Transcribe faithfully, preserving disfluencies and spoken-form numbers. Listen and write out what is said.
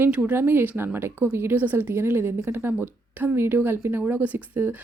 నేను చూడడమే చేసిన అనమాట. ఎక్కువ వీడియోస్ అసలు తీయనే లేదు. ఎందుకంటే నా మొత్తం వీడియో కలిపినా కూడా ఒక సిక్స్.